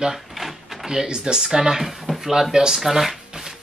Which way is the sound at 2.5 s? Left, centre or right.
Centre.